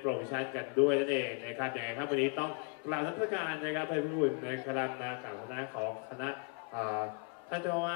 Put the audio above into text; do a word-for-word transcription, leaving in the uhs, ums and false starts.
โปรโมชั่นกันด้วยนั่นเองนะครับอย่างไรครับวันนี้ต้องกล่าวนมัสการนะครับให้ผู้คุณนะครับนะกับคณะของคณะอ่าท่านเจ้าอาวาส